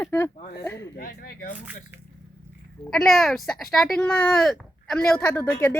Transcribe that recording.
એટલે સ્ટાર્ટિંગમાં અમને એવું થતું હતું કે.